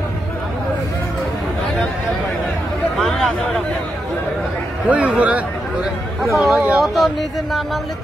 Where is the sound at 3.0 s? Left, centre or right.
Centre.